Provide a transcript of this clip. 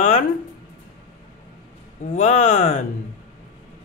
1 1.